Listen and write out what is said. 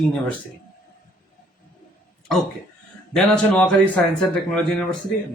University. Okay, দেন আছে Noakhali science and technology university.